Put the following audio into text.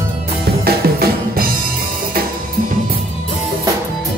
(no speech)